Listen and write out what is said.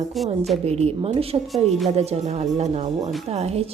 ಅಂಜಬೇಡಿ, ಮನುಷ್ಯತ್ವ ಇಲ್ಲದ ಜನ ಅಲ್ಲ ನಾವು ಅಂತ.